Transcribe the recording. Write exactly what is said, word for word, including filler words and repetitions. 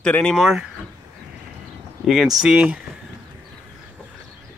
It anymore. You can see.